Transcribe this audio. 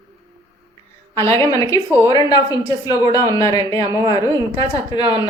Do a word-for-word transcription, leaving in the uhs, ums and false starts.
అలాగే మనకి four and half ఇంచెస్లో కూడా ఉన్నారండి అమ్మవారు, ఇంకా చక్కగా ఉన్నారు.